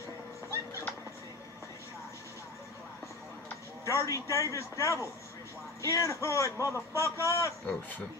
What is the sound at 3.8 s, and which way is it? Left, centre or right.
A man's voice, left.